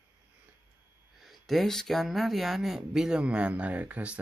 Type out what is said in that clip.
Değişkenler yani bilinmeyenler arkadaşlar.